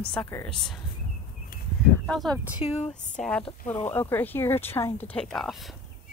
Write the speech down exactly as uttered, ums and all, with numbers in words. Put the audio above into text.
Suckers. I also have two sad little okra here trying to take off.